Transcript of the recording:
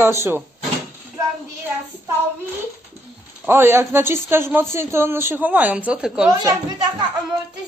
Gosiu. John Deere Tommy. O, jak naciskasz mocniej, to one się chowają, co te kolce? No jakby taka.